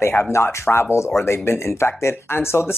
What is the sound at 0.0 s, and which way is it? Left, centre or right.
Speech, left.